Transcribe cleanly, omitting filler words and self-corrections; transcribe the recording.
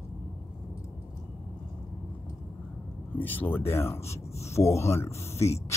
Let me slow it down. 400 feet.